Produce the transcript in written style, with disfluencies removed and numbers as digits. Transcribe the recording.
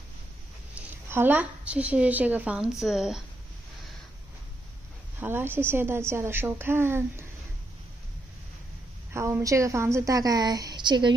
好了，这是这个房子。好了，谢谢大家的收看。好，我们这个房子大概这个。